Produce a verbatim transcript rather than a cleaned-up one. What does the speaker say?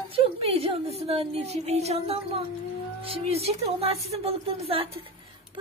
Çok heyecanlısın anneciğim. Heyecanlanma. Şimdi yüzecekler. Onlar sizin balıklarınız artık.